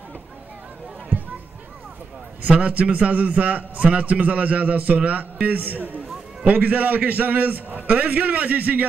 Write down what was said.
Sanatçımız hazırsa sanatçımızı alacağız az sonra. Biz o güzel alkışlarınız Özgül Bacı için gelsin.